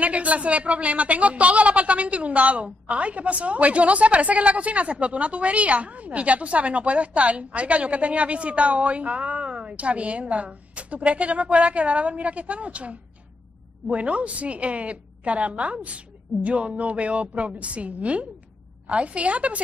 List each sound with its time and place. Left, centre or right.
0.0 s speech: right